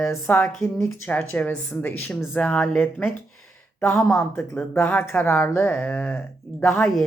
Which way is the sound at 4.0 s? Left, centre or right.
Centre.